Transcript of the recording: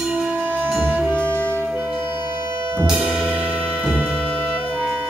(no speech)